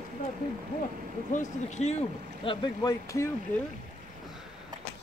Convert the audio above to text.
That big book. We're close to the cube. That big white cube, dude.